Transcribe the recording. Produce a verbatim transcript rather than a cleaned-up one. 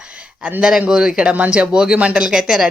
అందరం ఇక్కడ మంచిగా భోగి మంటలకైతే రెడీ.